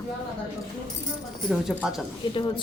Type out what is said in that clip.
এটা হচ্ছে 5 আনা। এটা হচ্ছে।